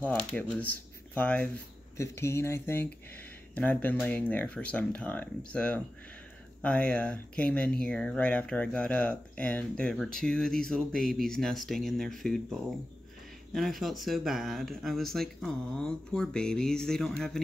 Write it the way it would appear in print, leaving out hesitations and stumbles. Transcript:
Clock. It was 5:15, I think, and I'd been laying there for some time. So I came in here right after I got up, and there were two of these little babies nesting in their food bowl. And I felt so bad. I was like, oh, poor babies. They don't have any.